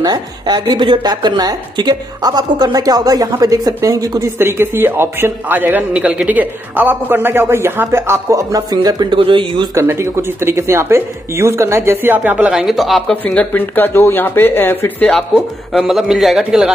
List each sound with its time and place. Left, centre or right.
0.0 s speech: right
4.4 s a man's voice: right
8.8 s speech: right
9.8 s speech: right
12.5 s a man's voice: centre
13.1 s speech: centre
15.0 s a man's voice: centre
15.8 s a man's voice: centre